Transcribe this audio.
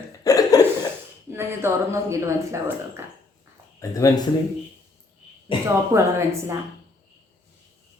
എന്നാ ഞാൻ തുറന്നു നോക്കിയിട്ട് മനസ്സിലാവുമല്ലോ നോക്കാം. ഇത് മനസ്സിലായി. ചുവപ്പ് കളർ പെൻസിലാ.